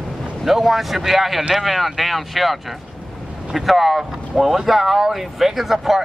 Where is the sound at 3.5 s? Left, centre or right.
Centre.